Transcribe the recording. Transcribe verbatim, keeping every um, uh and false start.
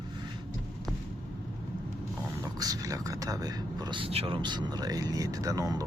on dokuz plaka tabi. Burası Çorum sınırı, elli yediden on dokuz.